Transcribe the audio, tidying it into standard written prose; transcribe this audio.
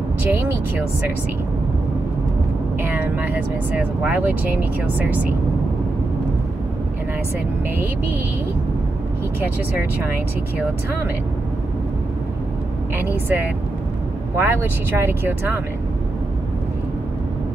Jaime kills Cersei. And my husband says, why would Jaime kill Cersei? And I said, maybe he catches her trying to kill Tommen. And he said, why would she try to kill Tommen?